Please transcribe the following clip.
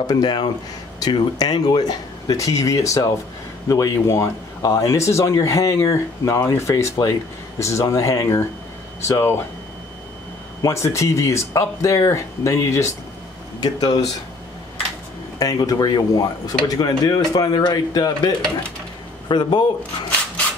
Up and down to angle it, the TV itself, the way you want. And this is on your hanger, not on your faceplate. This is on the hanger. So once the TV is up there, then you just get those angled to where you want. So what you're going to do is find the right bit for the bolt.